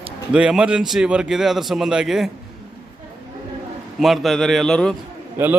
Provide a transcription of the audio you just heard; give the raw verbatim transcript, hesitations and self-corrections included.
ಇದು emergency work ಇದೆ, ಅದರ ಸಂಬಂಧಾಗಿ ಮಾಡ್ತಾ ಇದ್ದಾರೆ ಎಲ್ಲರೂ. ಎಲ್ಲರೂ.